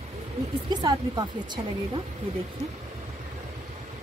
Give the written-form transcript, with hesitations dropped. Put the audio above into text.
इसके साथ भी काफ़ी अच्छा लगेगा। ये देखिए।